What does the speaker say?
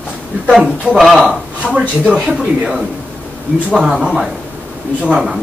일단 무토가 합을 제대로 해버리면 임수가 하나 남아요. 임수가 하나.